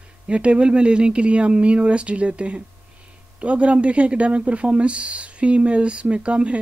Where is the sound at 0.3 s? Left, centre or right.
Centre.